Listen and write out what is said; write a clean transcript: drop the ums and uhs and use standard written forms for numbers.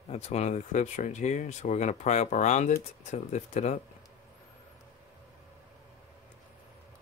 That's one of the clips right here. So we're going to pry up around it to lift it up.